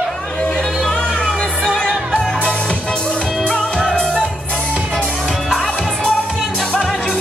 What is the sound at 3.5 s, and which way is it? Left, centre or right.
Music, centre.